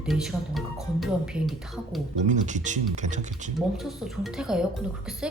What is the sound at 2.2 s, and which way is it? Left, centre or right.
Speech, right.